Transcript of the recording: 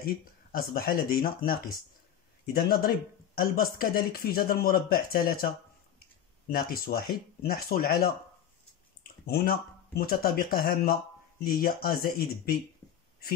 أصبح لدينا ناقص. إذا نضرب البسط كذلك في جذر مربع 3 ناقص 1، نحصل على هنا متطابقة هامة اللي هي A زائد B. في.